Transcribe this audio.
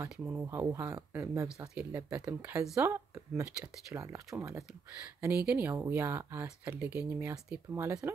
ቲማቲሙን ውሃ መብዛት የለበትም። ከዛ መፍጨት ትችላላችሁ ማለት ነው። እኔ ግን ያው ያ አያስፈልገኝም ያ step ማለት ነው።